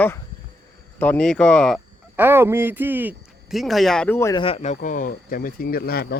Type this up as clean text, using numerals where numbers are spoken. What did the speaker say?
ตอนนี้ก็อ้าวมีที่ทิ้งขยะด้วยนะฮะเราก็จะไม่ทิ้งเลียดลาดเนาะ